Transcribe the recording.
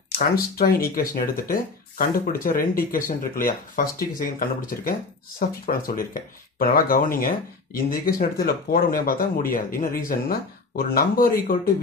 Constrain equation எடுத்துட்டு கண்டுபிடிச்ச ரெண்டு ஈக்குவேஷன் இருக்கு இல்லையா, ஃபர்ஸ்ட் ஈக்குவேஷன் கண்டுபிடிச்சிருக்கேன், சப்ஸ்டிட் பண்ண சொல்லியிருக்கேன். இப்போ நல்லா கவனிங்க, இந்த ஈக்குவேஷன் எடுத்து இதில் போட முடியாது பார்த்தா முடியாது. என்ன ரீசன்னா, ஒரு number equal to.